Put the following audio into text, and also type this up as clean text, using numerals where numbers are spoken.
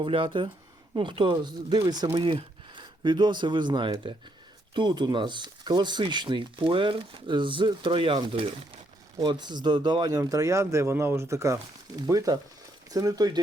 Замовляти. Ну, хто дивиться мої відоси, ви знаєте. Тут у нас класичний пуер з трояндою. От з додаванням троянди вона вже така бита. Це не той.